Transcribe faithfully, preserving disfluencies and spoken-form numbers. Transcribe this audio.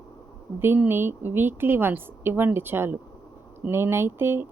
దీన్ని weekly once ఇవ్వండి చాలు. నేనైతే.